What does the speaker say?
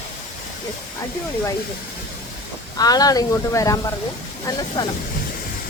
Yes, അടിപൊളി vibe. ആളാണ് ഇങ്ങോട്ട് വരാൻ പറഞ്ഞ്. നല്ല സ്ഥലം.